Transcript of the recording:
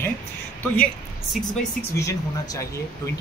हैं। तो ये 6/6 विजन होना चाहिए, 20।